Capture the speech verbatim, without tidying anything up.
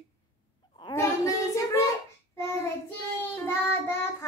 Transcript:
Then use your grip for the jeans or the